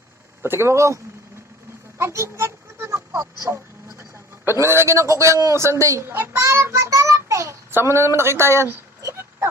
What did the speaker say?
Patikim ako. Patinggan ko to ng koko. Ba't mo nilagyan ng coke yung sundae? Eh, para patalap eh. Saan mo na naman nakita yan?